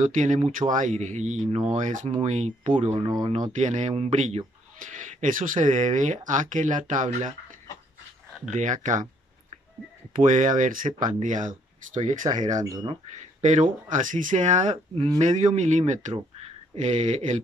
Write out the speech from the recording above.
Tiene mucho aire y no es muy puro, no tiene un brillo. Eso se debe a que la tabla de acá puede haberse pandeado. Estoy exagerando, ¿no? Pero así sea medio milímetro el